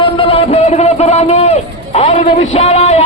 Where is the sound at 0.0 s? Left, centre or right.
Left.